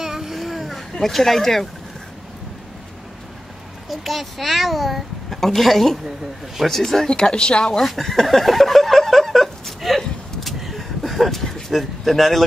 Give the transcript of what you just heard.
What should I do? You got a shower. Okay. What'd she say? You got a shower. Did Nanny look?